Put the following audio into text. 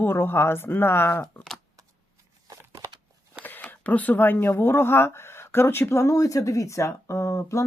Ворога, на просування ворога. Коротше, планується, дивіться,